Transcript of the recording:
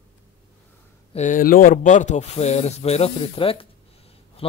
Lower part of respiratory tract.